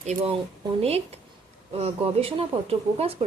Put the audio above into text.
এবং অনেক গবেষণাপত্র প্রকাশ।